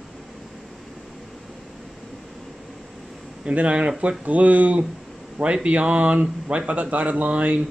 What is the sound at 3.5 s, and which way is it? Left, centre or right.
Speech, right.